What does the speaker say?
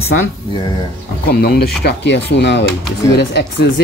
Son? Yeah. And come down this track here so now, you see where this X is?